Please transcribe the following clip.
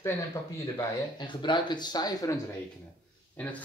Pen en papier erbij, hè? En gebruik het cijferend rekenen. En het